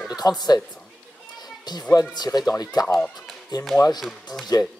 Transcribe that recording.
De 37. Pivoine tirait dans les 40. Et moi, je bouillais.